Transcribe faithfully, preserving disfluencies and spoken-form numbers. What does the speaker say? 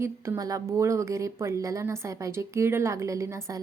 तुम्हाला बोळ वगैरे पडलेला नसाय पाहिजे, कीड लागलेली नसायला.